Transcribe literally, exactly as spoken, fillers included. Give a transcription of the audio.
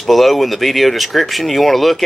Below in the video description you want to look